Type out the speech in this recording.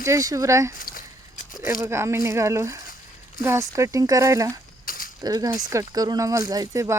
जय शिवराय. हे बघा, आम्ही निघालो घास कटिंग करायला. तर घास कट करून आम्हाला जायचं आहे.